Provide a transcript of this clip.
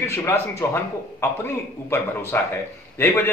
शिवराज सिंह चौहान को अपने ऊपर भरोसा है। यही वजह।